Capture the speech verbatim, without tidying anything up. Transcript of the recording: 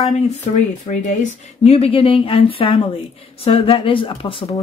Timing three, three days, new beginning and family. So that is a possibility.